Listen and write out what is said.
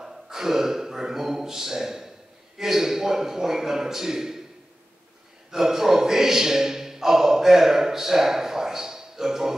could remove sin. Here's important point number 2. The provision of a better sacrifice. The